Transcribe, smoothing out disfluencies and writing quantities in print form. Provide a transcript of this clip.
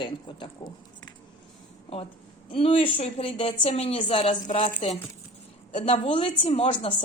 Таку. От. Ну і що, і прийдеться мені зараз брати. На вулиці можна.